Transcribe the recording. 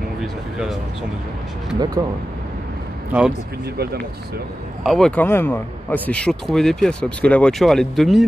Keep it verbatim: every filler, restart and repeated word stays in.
On les ont fait faire sur mesure. D'accord. Alors, Pour plus de mille balles d'amortisseur. Ah ouais, quand même. Ah, c'est chaud de trouver des pièces, ouais, parce que la voiture, elle est de deux mille.